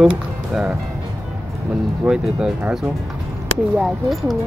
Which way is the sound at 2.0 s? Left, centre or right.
Centre.